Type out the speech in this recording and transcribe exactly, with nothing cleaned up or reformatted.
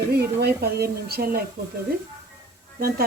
ఇరవై పదిహేను నిమిషాల్లో అయిపోతుంది. దాని.